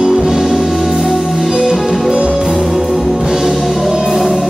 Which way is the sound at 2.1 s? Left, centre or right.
Right.